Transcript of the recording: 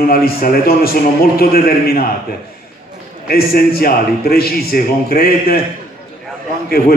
Una lista, le donne sono molto determinate, essenziali, precise, concrete, anche quelle.